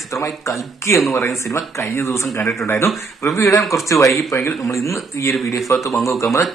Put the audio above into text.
ചിത്രമായി കൽക്കി എന്ന് പറയുന്ന സിനിമ കഴിഞ്ഞ ദിവസം കണ്ടിട്ടുണ്ടായിരുന്നു. റിവ്യൂ ഇടാൻ കുറച്ച് വൈകിപ്പോയെങ്കിൽ നമ്മൾ ഇന്ന് ഈ ഒരു വീഡിയോ ഭാഗത്ത് പങ്കുവെക്കാൻ പോകുന്നത്.